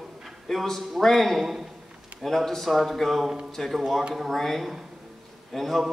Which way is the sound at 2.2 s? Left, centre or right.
Centre.